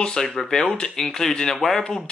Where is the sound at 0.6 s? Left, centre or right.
Left; by 1.8 s centre.